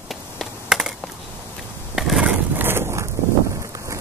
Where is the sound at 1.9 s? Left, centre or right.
Centre.